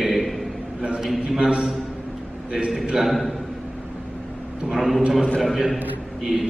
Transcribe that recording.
Las víctimas de este clan tomaron mucha más terapia y